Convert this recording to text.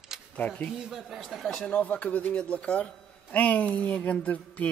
Está aqui? Aqui vai para esta caixa nova, acabadinha de lacar. Ei, a grande.